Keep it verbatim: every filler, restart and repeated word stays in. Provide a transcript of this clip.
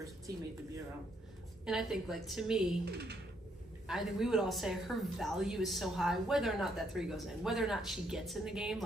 Teammate to be around. And I think, like, to me, I think we would all say her value is so high, whether or not that three goes in, whether or not she gets in the game.